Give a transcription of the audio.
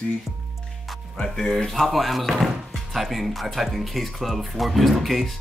See, right there. Just hop on Amazon, I typed in Case Club 4 pistol case.